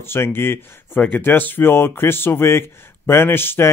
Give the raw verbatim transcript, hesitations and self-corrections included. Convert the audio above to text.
Sengi, Fegedesfield, Kristofik, Bernstein.